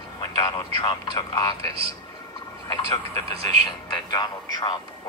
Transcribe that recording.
When Donald Trump took office, I took the position that Donald Trump.